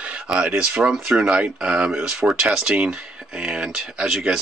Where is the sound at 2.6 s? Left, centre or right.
Right.